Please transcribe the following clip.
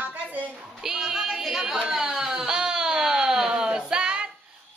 好，开始。一、二、三。